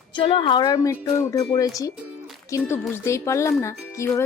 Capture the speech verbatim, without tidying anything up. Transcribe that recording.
চলো, হাওড়ার মেট্রোয় উঠে পড়েছি, কিন্তু বুঝতেই পারলাম না কীভাবে।